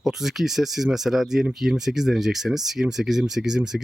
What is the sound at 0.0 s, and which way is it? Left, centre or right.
Speech, centre.